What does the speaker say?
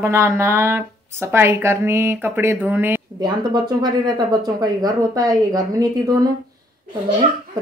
बनाना, सफाई करनी, कपड़े धोने, ध्यान तो बच्चों का ही रहता, बच्चों का ही घर होता है। ये घर में नहीं थी दोनों, तो मैं।